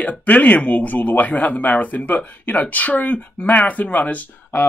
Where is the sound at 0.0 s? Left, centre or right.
Left.